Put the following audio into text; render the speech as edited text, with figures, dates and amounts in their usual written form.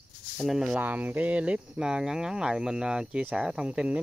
Cho nên mình làm cái clip ngắn ngắn này mình chia sẻ thông tin.